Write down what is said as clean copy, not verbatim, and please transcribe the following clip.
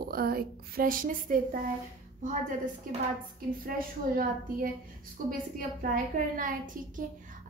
एक फ्रेशनेस देता है बहुत ज़्यादा। इसके बाद स्किन फ्रेश हो जाती है। इसको बेसिकली अप्लाई करना है, ठीक है।